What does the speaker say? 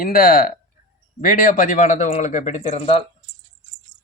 இந்த வீடியோ பதிவானது உங்களுக்கு பிடித்திருந்தால்.